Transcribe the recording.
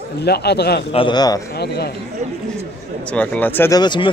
لا ادغاغ. ادغاغ. ادغاغ. تبارك الله. حتى دابا تما.